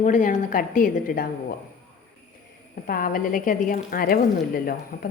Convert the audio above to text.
കൂടെ ഞാനൊന്ന് കട്ട് ചെയ്തിട്ടിടാൻ പോവാം. പാവലിലേക്ക് അധികം അരവൊന്നുമില്ലല്ലോ, അപ്പം.